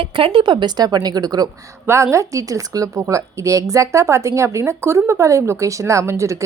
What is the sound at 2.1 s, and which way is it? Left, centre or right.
A woman's voice, right.